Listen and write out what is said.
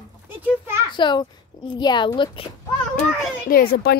They're too fast. So, yeah, look. There's a bunch.